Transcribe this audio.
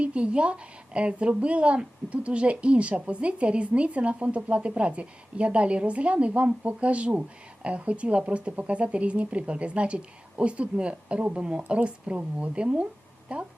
Тільки я зробила тут уже інша позиція, різниця на фонд оплати праці. Я далі розгляну і вам покажу. Хотіла просто показати різні приклади. Значить, ось тут ми робимо, розпроводимо, так?